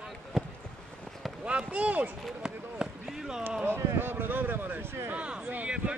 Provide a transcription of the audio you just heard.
Łapuś! Dobre, dobre, dobre, Marek.